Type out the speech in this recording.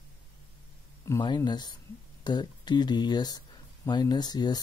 Minus the TdS minus S.